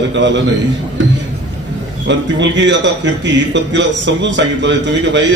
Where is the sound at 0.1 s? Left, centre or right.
Right.